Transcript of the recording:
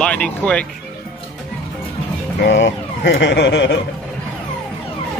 Lightning quick. No.